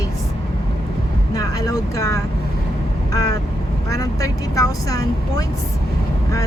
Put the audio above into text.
Na allowed ka at parang 30,000 points.